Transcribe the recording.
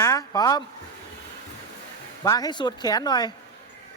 พร้อม วางให้สุดแขนหน่อย